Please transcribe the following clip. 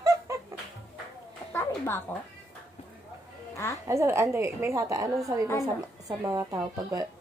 Patari ba ako? Ha? Ano, hindi, may hata, ano sabi mo sa mga tao pag